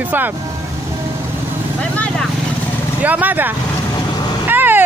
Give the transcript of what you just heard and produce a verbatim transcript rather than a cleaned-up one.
Farm? My mother. Your mother? Hey!